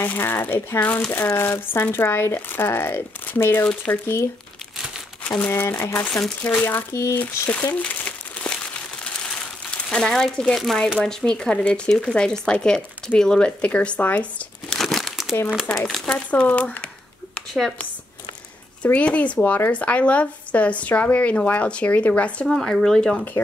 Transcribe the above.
I have a pound of sun-dried tomato turkey, and then I have some teriyaki chicken. And I like to get my lunch meat cut into two because I just like it to be a little bit thicker sliced. Family size pretzel, chips, 3 of these waters. I love the strawberry and the wild cherry. The rest of them I really don't care.